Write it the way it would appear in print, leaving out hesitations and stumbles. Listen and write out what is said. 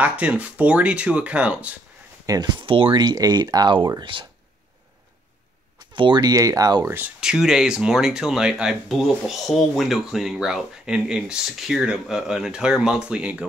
Locked in 42 accounts in 48 hours. 48 hours. 2 days, morning till night, I blew up a whole window cleaning route and secured an entire monthly income.